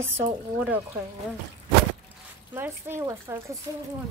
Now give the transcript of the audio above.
Saltwater aquarium. Mostly we're focusing on